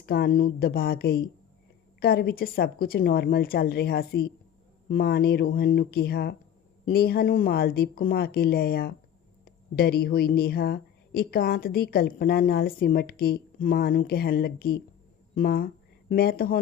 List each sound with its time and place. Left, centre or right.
0.0 s speech: left